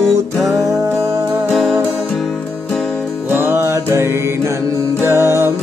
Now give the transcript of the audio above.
Waday nandam.